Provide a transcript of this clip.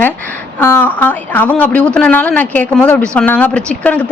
அவங்க அப்படி ஊற்றுனனால நான் கேட்கும் போது அப்படி சொன்னாங்க. அப்புறம் சிக்கனுக்கு.